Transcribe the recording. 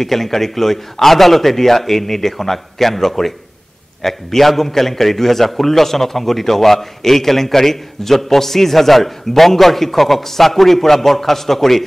কেলেংকাৰীক লৈ আদালতে দিয়া এই নিৰ্দেশনাক কেন্দ্ৰ কৰি এক বিয়াগোম কেলেংকাৰী 2016 চনত সংঘটিত হোৱা এই কেলেংকাৰী, য'ত 25,000 বংগৰ শিক্ষকক চাকৰিৰ পৰা বৰ্খাস্ত কৰি।